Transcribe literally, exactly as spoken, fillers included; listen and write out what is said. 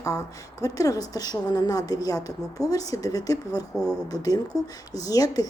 А. Квартира розташована на дев'ятому поверсі дев'ятиповерхового будинку, є технічна.